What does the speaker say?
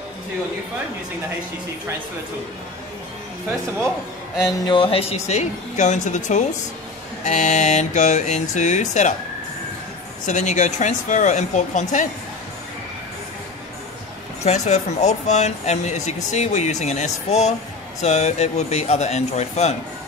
To your new phone using the HTC transfer tool. First of all, in your HTC, go into the tools and go into setup. So then you go transfer or import content, transfer from old phone, and as you can see, we're using an S4, so it would be other Android phone.